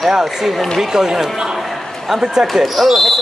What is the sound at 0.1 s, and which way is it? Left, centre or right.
Speech, centre.